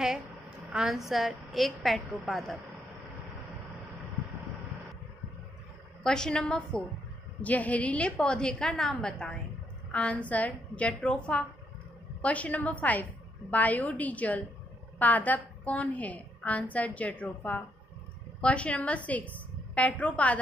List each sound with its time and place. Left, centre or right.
0.7 s a woman's voice: centre
6.0 s a woman's voice: centre
18.4 s a woman's voice: centre